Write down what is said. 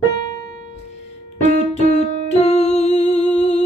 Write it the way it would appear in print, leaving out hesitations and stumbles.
Do, do, do.